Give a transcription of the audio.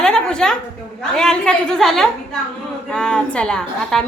ना पूजा? ए अलका, तुझं झालं? हा, चला आता.